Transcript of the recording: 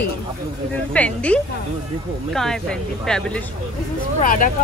Fendi कहाँ है? Fendi fabulous. Prada.